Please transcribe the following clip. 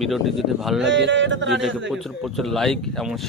ভিডিওটি যদি ভালো লাগে, ভিডিওটাকে প্রচুর প্রচুর লাইক এবং।